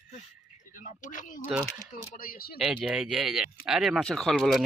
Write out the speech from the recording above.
তো এই যে এই যে এই যে, আরে মাছের খল বলা।